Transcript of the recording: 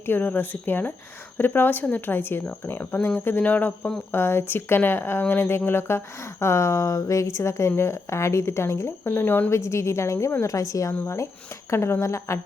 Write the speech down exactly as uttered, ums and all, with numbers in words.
ഒരു റെസിപ്പിയാണ്. ഒരു പ്രാവശ്യം ഒന്ന് ട്രൈ ചെയ്ത് നോക്കണേ. അപ്പം നിങ്ങൾക്ക് ഇതിനോടൊപ്പം ചിക്കന് അങ്ങനെ എന്തെങ്കിലുമൊക്കെ വേവിച്ചതൊക്കെ ഇതിന്റെ ആഡ് ചെയ്തിട്ടാണെങ്കിലും ഒന്ന് നോൺ വെജ് രീതിയിലാണെങ്കിലും ഒന്ന് ട്രൈ ചെയ്യാവുന്നതാണ്. കണ്ടല്ലോ, നല്ല.